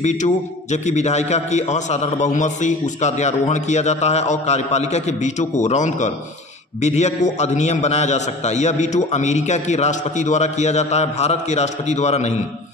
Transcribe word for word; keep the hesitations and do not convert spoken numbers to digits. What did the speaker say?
Veto, जबकि विधायिका की असाधारण बहुमत से उसका अध्यारोहण किया जाता है और कार्यपालिका के वीटो को रौंद कर विधेयक को अधिनियम बनाया जा सकता है। यह वीटो अमेरिका के राष्ट्रपति द्वारा किया जाता है, भारत के राष्ट्रपति द्वारा नहीं।